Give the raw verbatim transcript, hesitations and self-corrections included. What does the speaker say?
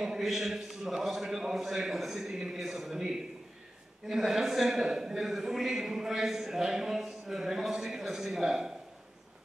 Of patients to the hospital outside the city in case of the need. In the health center, there is a fully computerized diagnostic testing lab.